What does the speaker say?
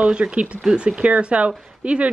Closure keeps boot secure. So these are